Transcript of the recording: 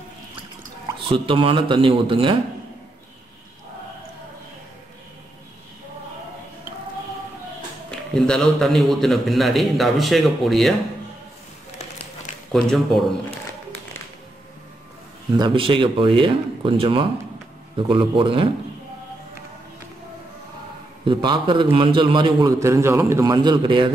சுத்தமான தண்ணி ஊற்றுங்க. இந்த அளவு தண்ணி ஊற்றின பின்னாடி இந்த அபிஷேக பொடியை கொஞ்சம் போடணும். இந்த அபிஷேக பொடியை கொஞ்சமாக இதுக்குள்ளே போடுங்க. இது பார்க்கறதுக்கு மஞ்சள் மாதிரி உங்களுக்கு தெரிஞ்சாலும் இது மஞ்சள் கிடையாது.